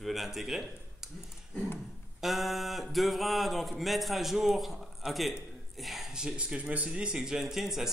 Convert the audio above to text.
Veux l'intégrer. Devra donc mettre à jour. Ok, ce que je me suis dit, c'est que Jenkins a